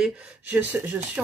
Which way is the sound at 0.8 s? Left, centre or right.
Right.